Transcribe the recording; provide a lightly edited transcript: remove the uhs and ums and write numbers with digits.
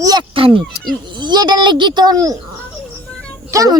এতানি এটা লাগি তো কেমন।